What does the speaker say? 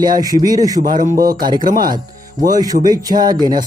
शिबिर शुभारंभ कार्यक्रमात व शुभेच्छा देण्यास.